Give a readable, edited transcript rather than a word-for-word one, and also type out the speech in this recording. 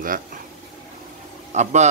Enggak. Apa?